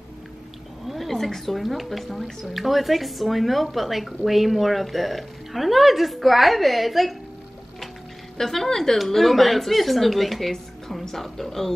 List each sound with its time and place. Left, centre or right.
0.9 s speech: centre
8.4 s a woman's voice: centre
8.9 s speech: centre